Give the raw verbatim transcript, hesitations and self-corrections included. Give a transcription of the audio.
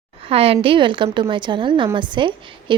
Hi అండి, welcome to my channel. నమస్తే.